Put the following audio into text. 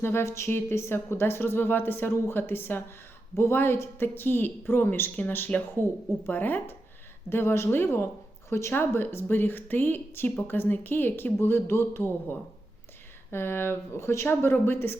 Нове вчитися, кудись розвиватися, рухатися. Бувають такі проміжки на шляху уперед, де важливо хоча б зберігти ті показники, які були до того. Хоча б робити.